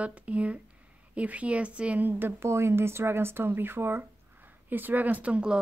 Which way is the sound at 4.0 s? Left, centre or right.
Right.